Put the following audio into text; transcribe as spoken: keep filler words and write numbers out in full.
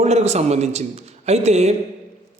షోల్డర్కు సంబంధించింది. అయితే.